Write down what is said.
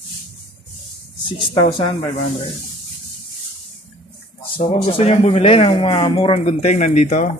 6,500. So kung gusto niyo bumili ng mga murang gunting, nandito.